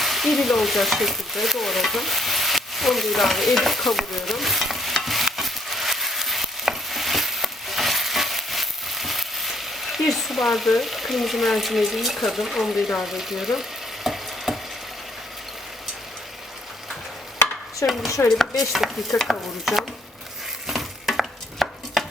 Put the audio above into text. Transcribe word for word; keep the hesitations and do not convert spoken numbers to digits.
irili olacak şekilde doğradım. Onu da ilave edip kavuruyorum. Bir su bardağı kırmızı mercimeği yıkadım. Onu da ilave ediyorum. Şimdi şöyle bir beş dakika kavuracağım.